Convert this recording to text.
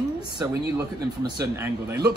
So when you look at them from a certain angle, they look